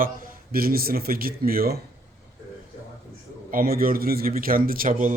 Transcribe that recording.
Birinci sınıfa gitmiyor. Ama gördüğünüz gibi kendi çabaları.